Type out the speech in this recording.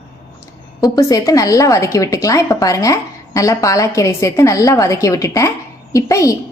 உப்பு சேர்த்து நல்லா வதக்கி விட்டுக்கலாம். இப்போ பாருங்கள், நல்லா பாலாக்கீரை சேர்த்து நல்லா வதக்கி விட்டுட்டேன். இப்போ